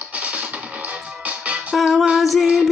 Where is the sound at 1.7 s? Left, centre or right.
Centre.